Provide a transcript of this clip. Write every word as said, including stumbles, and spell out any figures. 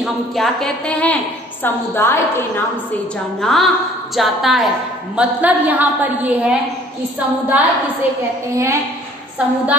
हम क्या कहते हैं? समुदाय के नाम से जाना जाता है। मतलब यहाँ पर यह है कि समुदाय किसे कहते हैं? समुदाय।